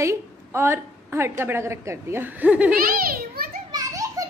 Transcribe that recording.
और हर्ट का बेड़ा गर्क कर दिया। नहीं, वो तो मैंने।